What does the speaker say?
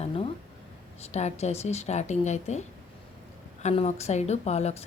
Start చేసి starting అయితే అన్నం ఒక సైడు, పాలు ఒక.